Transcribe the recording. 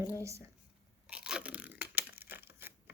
Neyse.